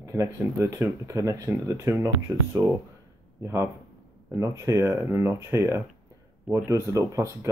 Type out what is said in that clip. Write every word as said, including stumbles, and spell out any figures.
Connection to the two connection to the two notches. So you have a notch here and a notch here. What does the little plastic